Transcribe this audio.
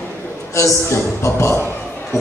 Est-ce que papa?